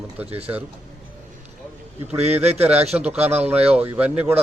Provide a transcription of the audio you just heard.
చేశారు. ఇప్పుడు ఏదైతే రేషన్ దుకాణాలు ఉన్నాయో ఇవన్నీ కూడా.